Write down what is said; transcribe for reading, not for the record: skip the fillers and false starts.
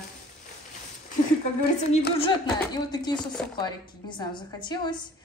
Как говорится, не бюджетная. И вот такие сухарики. Не знаю, захотелось.